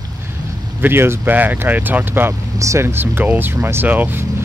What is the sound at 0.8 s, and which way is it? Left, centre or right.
Speech, right.